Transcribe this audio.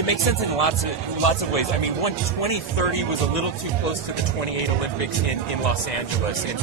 It makes sense in lots of ways. I mean, 2030 was a little too close to the 28 Olympics in Los Angeles, and